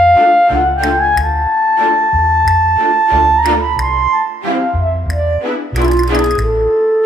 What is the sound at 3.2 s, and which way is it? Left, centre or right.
Music, centre.